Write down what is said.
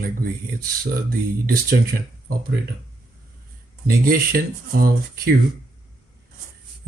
Like V, it's the disjunction operator. Negation of Q.